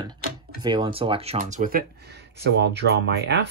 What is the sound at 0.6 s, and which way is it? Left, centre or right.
Speech, centre.